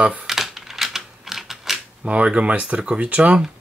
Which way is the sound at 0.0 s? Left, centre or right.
Right.